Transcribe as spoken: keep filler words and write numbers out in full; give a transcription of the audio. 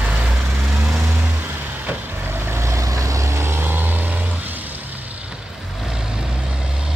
(no speech)